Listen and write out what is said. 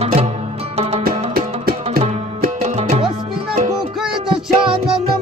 وسپینه کوکۍ د چا نه.